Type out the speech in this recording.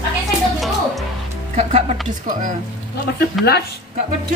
Pakai sendok gitu. Gak pedes kok ya. Gak pedes belas. Gak pedes.